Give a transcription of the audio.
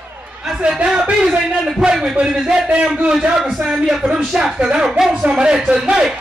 I said diabetes ain't nothing to play with, but if it's that damn good, y'all can sign me up for them shots, because I want some of that tonight.